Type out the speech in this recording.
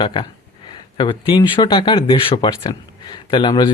টাকা। দেখো 300 টাকার 150%। তাহলে আমরা যদি